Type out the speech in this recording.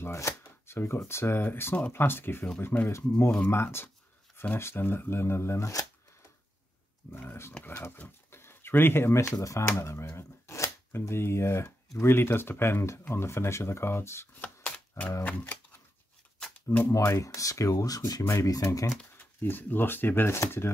Like, so we've got, it's not a plasticky feel, but maybe it's more of a matte finish than Lina. No, it's not going to happen. It's really hit and miss at the fan at the moment. And it really does depend on the finish of the cards. Not my skills, which you may be thinking. He's lost the ability to do